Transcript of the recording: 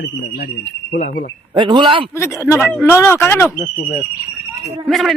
হুলা হুলা। হুলাম। No no no কাকা, no.